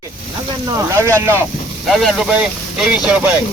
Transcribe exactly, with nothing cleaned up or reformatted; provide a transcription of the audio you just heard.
नव्याण्णव, नव्याण्णव रुपये, तेवीसशे रुपये.